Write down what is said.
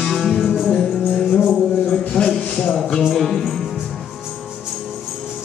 See the wind, I know where the kites are going.